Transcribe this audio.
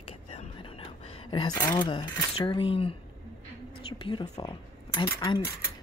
Get them. I don't know. It has all the serving. Those are beautiful. I'm.